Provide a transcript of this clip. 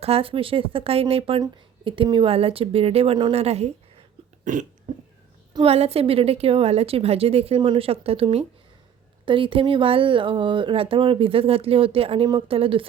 खास विशेष तर काही नाही, पण इथे मी वालाचे बिरडे बनवणार आहे. वालाचे बिरडे किंवा वालाची भाजी देखील म्हणू शकता तुम्ही. तर इथे मी वाल रात्रभर भिजत घातले होते आणि मग त्याला दुसऱ्या.